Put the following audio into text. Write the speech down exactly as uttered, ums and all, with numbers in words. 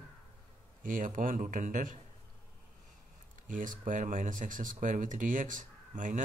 A upon root under a square minus x square with d x minus.